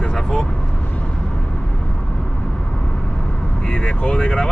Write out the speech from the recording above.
Se zafó y dejó de grabar.